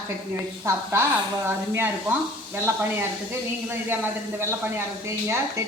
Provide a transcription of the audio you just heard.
சட்னி வச்சு சாப்பிட்டா அவ்வளோ அருமையாக இருக்கும் வெள்ளை பணியாரத்துக்கு. நீங்களும் இதே மாதிரி இந்த வெள்ளை பணியாரம் செய்யுங்க.